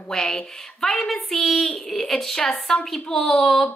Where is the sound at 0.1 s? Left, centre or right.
Centre.